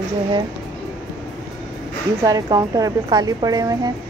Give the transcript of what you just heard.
जो है ये सारे काउंटर अभी खाली पड़े हुए हैं।